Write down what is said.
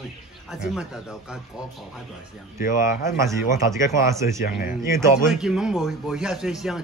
啊，这摆大大较鼓鼓较大声。对啊，啊嘛是我头一摆看较细声的，因为大部分金门无遐细声。